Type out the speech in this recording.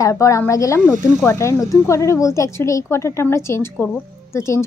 তারপর আমরা গেলাম নতুন কোয়ার্টারে। নতুন কোয়ার্টারে বলতে অ্যাকচুয়ালি এই কোয়ার্টারটা আমরা চেঞ্জ করব। তো চেঞ্জ